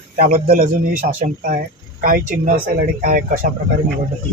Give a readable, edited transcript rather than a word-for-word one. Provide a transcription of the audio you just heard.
त्याबद्दल अजूनही साशंकता आहे. काय चिन्ह असेल आणि काय कशा प्रकारे निवडणूक?